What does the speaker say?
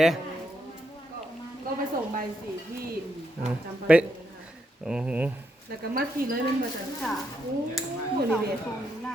ก็ไปส่งใบสีที่จำปา ไป ดงนะคะ อือหือ แล้วก็มาที่เลยมันมาจาก จ้ะ โอ้นี่เด็